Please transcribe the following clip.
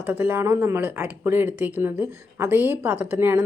പാത്രത്തിലാണോ നമ്മൾ അരിപ്പൊടി എടുത്തിരിക്കുന്നത് അതേ പാത്രത്തിനെയാണ്.